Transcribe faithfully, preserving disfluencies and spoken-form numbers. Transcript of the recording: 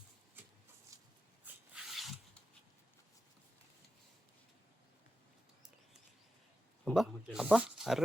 అబ్బా అబ్బా, అర్రే.